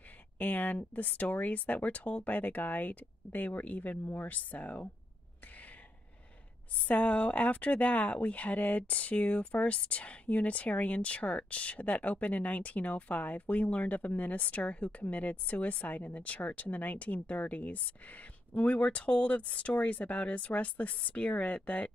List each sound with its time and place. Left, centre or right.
0.4 s speech: left
4.0 s speech: left
6.9 s speech: left